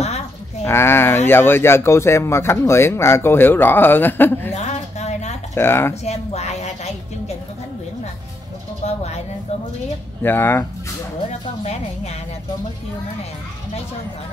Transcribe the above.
À, giờ bây giờ cô xem mà Khánh Nguyễn là cô hiểu rõ hơn. Đó, coi nó. Dạ. Xem hoài à, tại vì chương trình của Khánh Nguyễn là cô coi hoài nên cô mới biết. Dạ. Rồi bữa đó có con bé này ở nhà nè, cô mới kêu nó nè, nó lấy số điện thoại.